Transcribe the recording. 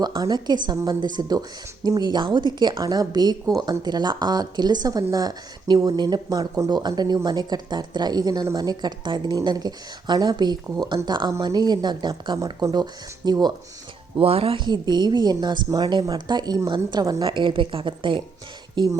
ಹಣಕ್ಕೆ ಸಂಬಂಧಿಸಿದ್ದು. ನಿಮಗೆ ಯಾವುದಕ್ಕೆ ಹಣ ಬೇಕು ಅಂತಿರಲ್ಲ, ಆ ಕೆಲಸವನ್ನು ನೀವು ನೆನಪು ಮಾಡಿಕೊಂಡು, ಅಂದರೆ ನೀವು ಮನೆ ಕಟ್ತಾ ಇರ್ತೀರ, ಈಗ ನಾನು ಮನೆ ಕಟ್ತಾ ಇದ್ದೀನಿ, ನನಗೆ ಹಣ ಬೇಕು ಅಂತ ಆ ಮನೆಯನ್ನು ಜ್ಞಾಪಕ ಮಾಡಿಕೊಂಡು ನೀವು ವಾರಾಹಿ ದೇವಿಯನ್ನು ಸ್ಮರಣೆ ಮಾಡ್ತಾ ಈ ಮಂತ್ರವನ್ನು ಹೇಳ್ಬೇಕಾಗತ್ತೆ. ಈ